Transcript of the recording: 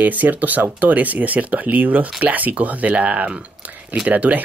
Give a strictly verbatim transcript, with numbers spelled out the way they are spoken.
Ciertos autores y de ciertos libros clásicos de la literatura.